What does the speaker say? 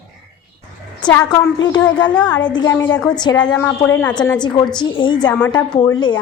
চা কমপ্লিট হয়ে গেল। আর এদিকে আমি দেখো ছেঁড়া জামা পরে নাচানাচি করছি। এই জামাটা পরলে।